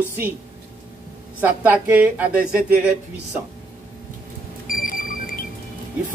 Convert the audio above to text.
Aussi s'attaquer à des intérêts puissants. Il